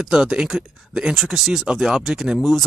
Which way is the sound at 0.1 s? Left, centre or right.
Centre.